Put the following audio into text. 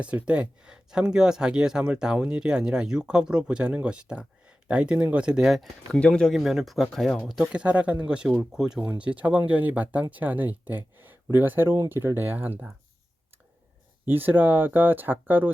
했을 때 3기와 4기의 삶을 다운힐이 아니라 U커브로 보자는 것이다. 나이 드는 것에 대해 긍정적인 면을 부각하여 어떻게 살아가는 것이 옳고 좋은지 처방전이 마땅치 않은 이때 우리가 새로운 길을 내야 한다. 이슬아가 작가로